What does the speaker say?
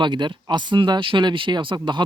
Gider. Aslında şöyle bir şey yapsak daha